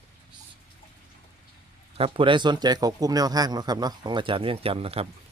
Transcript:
ครับผู้ใดสนใจเขากลุ่มแนวทางเนาะครับเนาะของอาจารย์เวียงจันทร์นะครับ